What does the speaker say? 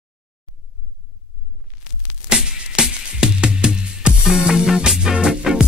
(no speech)